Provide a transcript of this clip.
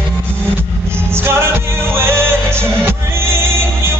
There's gotta be a way to bring you.